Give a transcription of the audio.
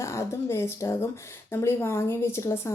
അതും വേസ്റ്റാകും. നമ്മൾ ഈ വാങ്ങി വെച്ചിട്ടുള്ള.